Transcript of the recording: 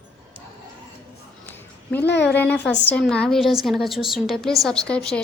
మీలో ఎవరైనా first time నా వీడియోస్ కనుక చూస్తుంటే ప్లీజ్ సబ్స్క్రైబ్.